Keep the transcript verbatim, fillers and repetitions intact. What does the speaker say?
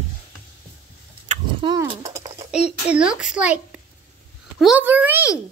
Huh. It, it looks like Wolverine!